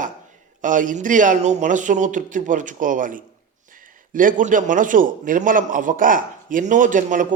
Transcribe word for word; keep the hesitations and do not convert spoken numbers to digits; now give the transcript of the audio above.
ఇంద్రియాలను, మనస్సును తృప్తిపరచుకోవాలి. లేకుంటే మనసు నిర్మలం అవ్వక ఎన్నో జన్మలకు.